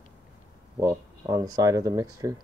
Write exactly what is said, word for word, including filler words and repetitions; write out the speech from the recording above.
Well, on the side of the mixture.